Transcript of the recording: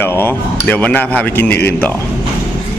เดี๋ยววันหน้าพาไปกินอย่างอื่นต่อ